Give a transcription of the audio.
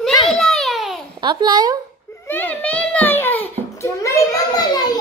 नहीं लाया है। आप लाए हो? नहीं, मैं लाया है। मेरी मम्मा।